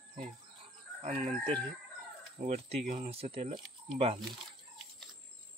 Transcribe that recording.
हे आणि नंतर हे वरती घेऊन असं त्याला बांधून.